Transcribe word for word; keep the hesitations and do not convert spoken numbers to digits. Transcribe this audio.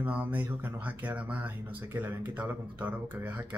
Mi mamá me dijo que no hackeara más y no sé qué, le habían quitado la computadora porque había hackeado.